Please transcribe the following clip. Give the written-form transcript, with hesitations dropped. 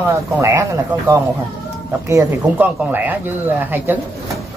Con lẻ này là con một à. Cặp kia thì cũng có con lẻ với hai trứng.